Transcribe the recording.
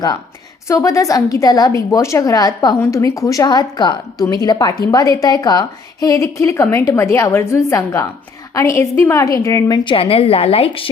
सोबतच अंकिताला बिग बॉसच्या घरात पाहून तुम्ही खुश आहात का? तुम्ही तिला पाठिंबा देताय का? हे देखील कमेंटमध्ये आवर्जून सांगा आणि SB Marathi entertainment चॅनलला लाईक.